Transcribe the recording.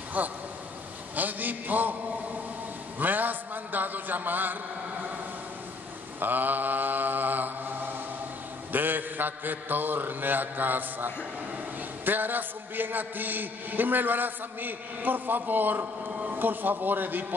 Ah, Edipo, me has mandado llamar. Ah, deja que torne a casa. Te harás un bien a ti y me lo harás a mí. Por favor, por favor, Edipo.